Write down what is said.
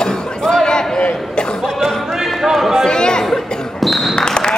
See it. See it.